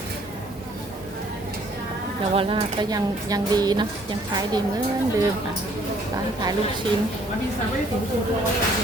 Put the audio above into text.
เยาวราชก็ยังดีนะยังขายดีเหมือนเดิมค่ะ ร้านขายลูกชิ้น